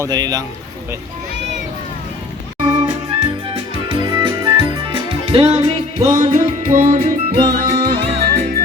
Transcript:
Dali lang. Okay.